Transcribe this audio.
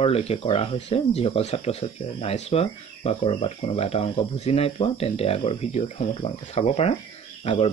লৈকে কৰা হৈছে। যিসকল ছাত্ৰ ছাত্ৰীয়ে নাই চোৱা বা ক'ৰবাত কোনোবা এটা অংক বুজি নাই পোৱা, তেন্তে আগৰ ভিডিঅ'সমূহ তোমালোকে চাব পাৰা। আগৰ।